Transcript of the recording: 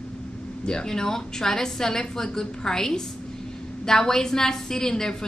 Yeah. You know, try to sell it for a good price. That way it's not sitting there for